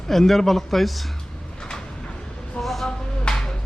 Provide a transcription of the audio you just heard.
Ender Balık'tayız.